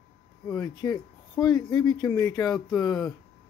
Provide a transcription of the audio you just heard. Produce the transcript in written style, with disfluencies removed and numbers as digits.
I can't quite, maybe you can make out the